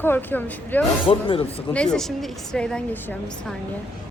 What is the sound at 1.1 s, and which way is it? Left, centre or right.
Speech, centre.